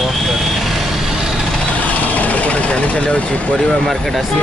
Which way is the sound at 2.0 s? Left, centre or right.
Left.